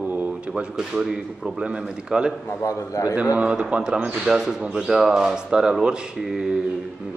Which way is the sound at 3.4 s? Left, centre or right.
Right.